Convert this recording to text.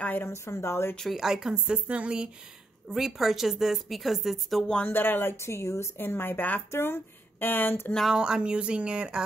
Items from Dollar Tree. I consistently repurchase this because it's the one that I like to use in my bathroom, and now I'm using it.